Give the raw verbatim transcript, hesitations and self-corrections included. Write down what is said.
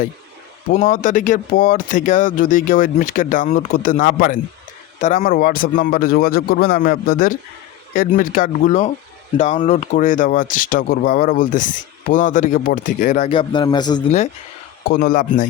পনেরো তারিখের পর থেকে যদি কেউ admit card download করতে না পারেন, তারা আমার হোয়াটসঅ্যাপ নাম্বারে যোগাযোগ করবেন, আমি আপনাদের অ্যাডমিট কার্ডগুলো ডাউনলোড করে দেওয়ার চেষ্টা করবো। আবারও বলতেছি, পনেরো তারিখের পর থেকে, এর আগে আপনারা মেসেজ দিলে কোনো লাভ নাই।